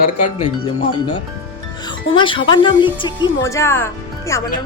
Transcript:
Card নাকি যে minor? ওমা, সবার নাম লিখছে, কি মজা। কি আমার নাম।